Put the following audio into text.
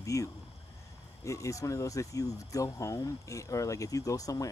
View. It's one of those, if you go home or like if you go somewhere.